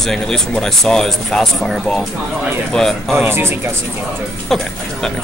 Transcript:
At least from what I saw, is the fast fireball. Yeah. But Oh, he's using Gusty Canter. Okay, that makes